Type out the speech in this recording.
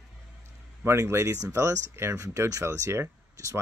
Morning, ladies and fellas. Aaron from DogeFellas here. Just